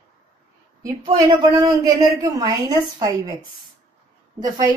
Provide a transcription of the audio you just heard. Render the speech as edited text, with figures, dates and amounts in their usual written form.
இப்போ என்ன பண்ணணும்? இங்க என்ன இருக்கு? -5x. இந்த 5.